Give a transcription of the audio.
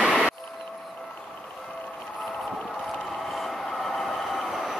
(no speech)